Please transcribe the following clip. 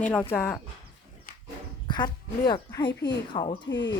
นี่เราจะ คัดเลือกให้พี่เขาที่